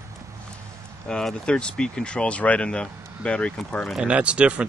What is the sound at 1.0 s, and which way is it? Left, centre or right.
Speech, centre.